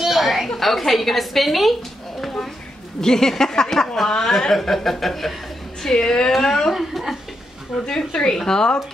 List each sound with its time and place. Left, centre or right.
0.0 s a sound: centre
0.6 s a woman's voice: centre
3.0 s a woman's voice: centre
5.8 s a woman's voice: centre
6.7 s a woman's voice: centre
8.1 s a woman's voice: left